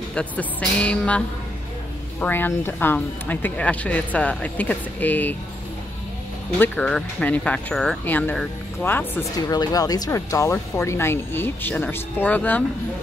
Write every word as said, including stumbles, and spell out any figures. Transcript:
That's the same brand. Um, I think actually it's a, I think it's a liquor manufacturer, and their glasses do really well. These are a dollar forty-nine each, and there's four of them.